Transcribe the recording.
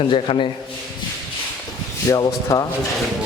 যে এখানে যে অবস্থা।